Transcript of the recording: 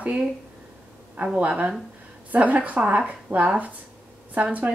I have 11. 7 o'clock left. 7:20.